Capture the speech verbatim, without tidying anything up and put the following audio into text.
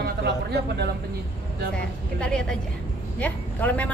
Terlapornya apa dalam penyidikan? Saya, kita lihat aja ya. Kalau memang.